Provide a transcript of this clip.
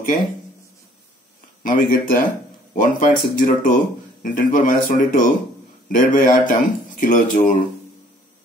Okay, now we get the 1.602 into 10 power minus 22 divided by atom kilojoule.